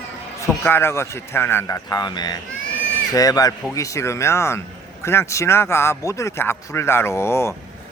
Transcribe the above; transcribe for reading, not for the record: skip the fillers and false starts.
손가락 없이 태어난다 다음에. 제발 보기 싫으면 그냥 지나가. 모두 이렇게 악플을 달어.